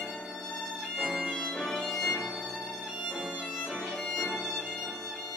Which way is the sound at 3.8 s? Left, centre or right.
Centre.